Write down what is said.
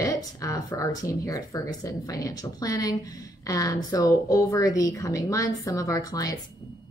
For our team here at Ferguson Financial Planning. So over the coming months, some of our clients